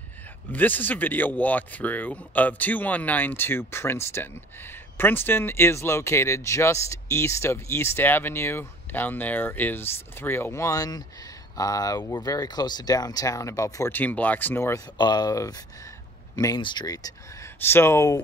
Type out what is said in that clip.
This is a video walkthrough of 2192 Princeton. Princeton is located just east of East Avenue. Down there is 301. We're very close to downtown, about 14 blocks north of Main Street. So